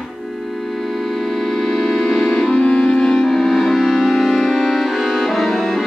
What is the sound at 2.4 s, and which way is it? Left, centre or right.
Music, left.